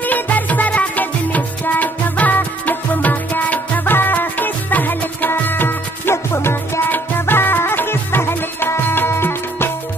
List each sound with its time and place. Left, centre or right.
0.0 s music: left